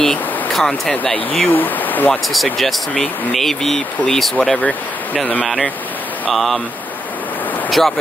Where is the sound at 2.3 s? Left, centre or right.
Centre.